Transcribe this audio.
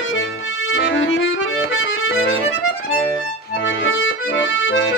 (no speech)